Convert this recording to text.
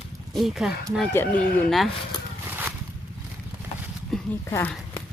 นี่ค่ะ น่าจะดีอยู่นะ นี่ค่ะ